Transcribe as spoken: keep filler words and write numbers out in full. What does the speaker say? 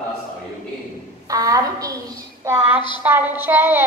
Class are you in? I'm in class seven.